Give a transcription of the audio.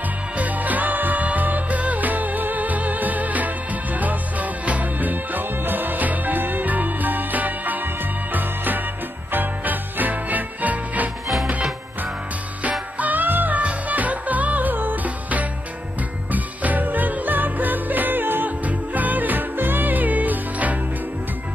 It's no good to love someone that don't love you. Oh, I never thought that love could be a hurting thing.